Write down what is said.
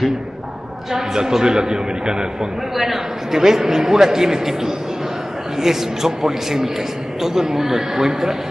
Y la Torre Latinoamericana al fondo. Si te ves, ninguna tiene título. Y son polisémicas. Todo el mundo encuentra.